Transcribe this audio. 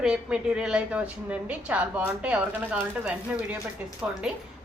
Crepe material అయితే వచ్చిందండి. చాలా బాగుంటాయి. ఎవరికైనా కావాలంటే వెంటనే వీడియో పెట్టేసుకోండి.